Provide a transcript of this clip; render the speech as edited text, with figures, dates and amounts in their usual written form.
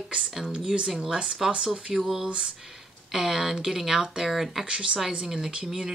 And using less fossil fuels and getting out there and exercising in the community.